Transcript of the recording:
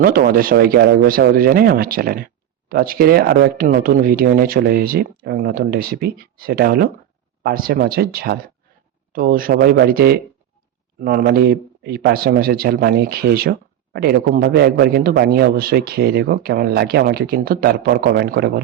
তোমাদের সবাইকে আরও একবার স্বাগত জানাই আমার চ্যানেলে। তো আজকের আরও একটা নতুন ভিডিও নিয়ে চলে এসেছি এবং নতুন রেসিপি, সেটা হলো পার্শে মাছের ঝাল। তো সবাই বাড়িতে নর্মালি এই পার্শে মাছের ঝাল বানিয়ে খেয়েছো, বাট এরকমভাবে একবার কিন্তু বানিয়ে অবশ্যই খেয়ে দেখো কেমন লাগে, আমাকে কিন্তু তারপর কমেন্ট করে বলো।